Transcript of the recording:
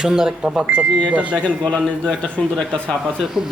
সুন্দর একটা বাচ্চা। এটা দেখেন গলার নিচে একটা সুন্দর একটা ছাপ আছে, খুব।